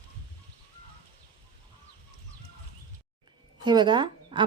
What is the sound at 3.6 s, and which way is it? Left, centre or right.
Speech, centre.